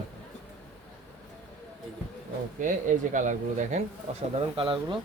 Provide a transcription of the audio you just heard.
ওকে, এই যে কালারগুলো দেখেন, অসাধারণ কালারগুলো।